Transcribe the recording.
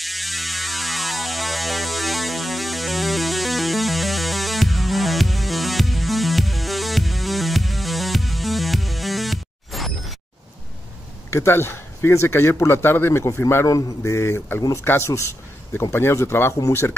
¿Qué tal? Fíjense que ayer por la tarde me confirmaron de algunos casos de compañeros de trabajo muy cercanos.